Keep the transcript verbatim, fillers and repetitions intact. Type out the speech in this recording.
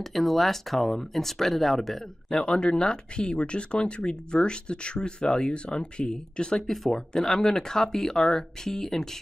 In the last column and spread it out a bit. Now under not P, we're just going to reverse the truth values on P, just like before. Then I'm going to copy our P and Q.